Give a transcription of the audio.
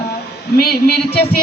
మీరిచ్చే.